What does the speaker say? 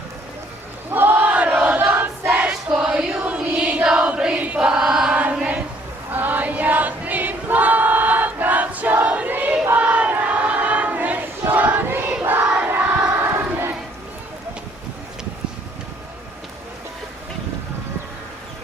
Городом стежкою, мій добрий пане, а як ти плакав, чорний баране, чорний баране.